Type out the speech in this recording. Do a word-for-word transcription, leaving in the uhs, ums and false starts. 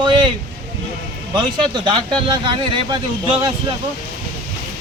భవిష్యత్తు డాక్టర్లకు కానీ రేపటి ఉద్యోగస్తులకు.